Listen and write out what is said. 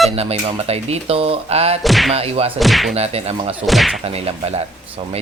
Na may mamatay dito at maiwasan din po natin ang mga sugat sa kanilang balat. So